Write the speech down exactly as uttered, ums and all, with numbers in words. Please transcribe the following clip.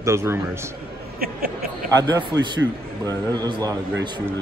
Those rumors. I definitely shoot, but there's a lot of great shooters.